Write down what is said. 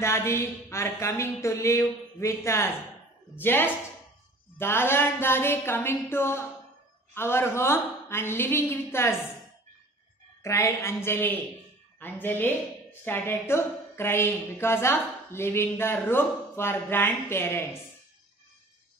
Dadi are coming to live with us. Just Dada and Dadi coming to our home and living with us, cried Anjali. Anjali started to crying because of leaving the room for grandparents.